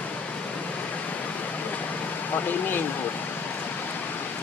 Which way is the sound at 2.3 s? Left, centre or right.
Left.